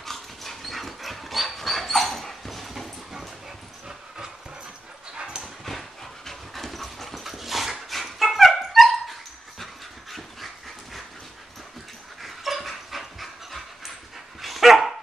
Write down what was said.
(no speech)